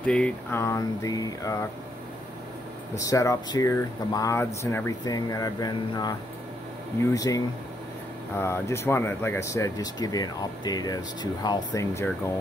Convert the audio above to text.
Update on the setups here, the mods and everything that I've been using. Just want to, like I said, just give you an update as to how things are going.